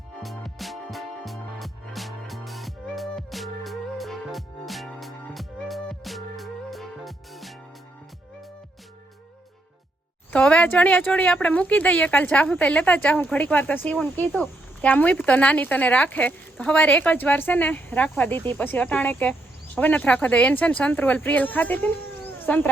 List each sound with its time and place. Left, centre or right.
0.2 s music: centre
10.3 s speech: centre